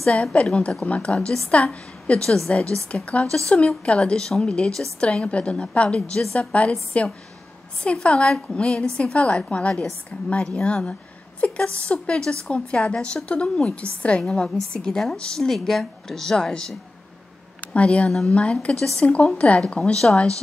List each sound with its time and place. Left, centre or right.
0.0 s a woman's voice: centre